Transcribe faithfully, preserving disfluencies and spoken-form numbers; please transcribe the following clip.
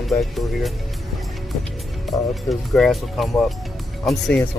Back through here, uh, the grass will come up. I'm seeing some.